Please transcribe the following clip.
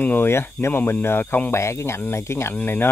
Người á, nếu mà mình không bẻ cái ngạnh này,